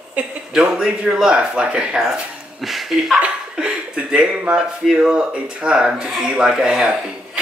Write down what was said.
Don't live your life like a happy. Today might feel a time to be like a happy.